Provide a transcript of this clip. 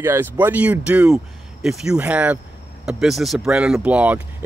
Guys, what do you do if you have a business, a brand, and a blog?